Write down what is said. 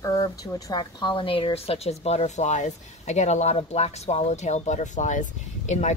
Herb to attract pollinators such as butterflies. I get a lot of black swallowtail butterflies in my